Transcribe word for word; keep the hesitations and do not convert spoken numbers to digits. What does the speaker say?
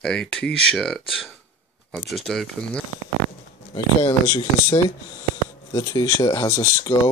A t-shirt. I'll just open that. Okay, and as you can see, the t-shirt has a skull.